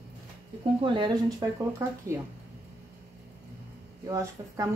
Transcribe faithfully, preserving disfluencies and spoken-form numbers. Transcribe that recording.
E com colher a gente vai colocar aqui, ó. Eu acho que vai ficar muito.